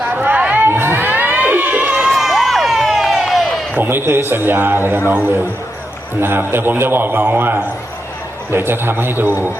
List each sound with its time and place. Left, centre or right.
0.1 s a sound: right
2.0 s crowd: centre
3.8 s a man's voice: right